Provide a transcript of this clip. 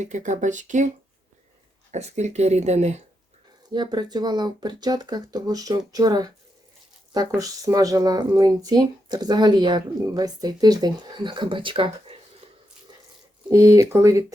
Скільки кабачків, а скільки рідини. Я працювала в перчатках, тому що вчора також смажила млинці. Та взагалі я весь цей тиждень на кабачках. І коли від